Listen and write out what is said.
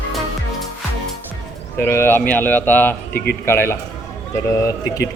तर आम्ही आलो आता तिकीट काढायला. तर तिकीट.